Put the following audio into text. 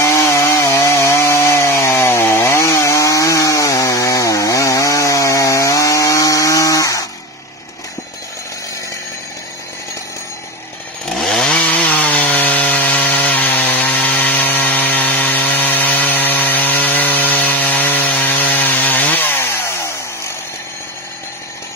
(no speech)